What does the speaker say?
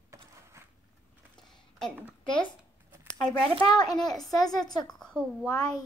And this I read about, and it says it's a kawaii.